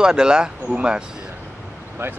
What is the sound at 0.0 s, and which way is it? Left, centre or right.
Speech, centre.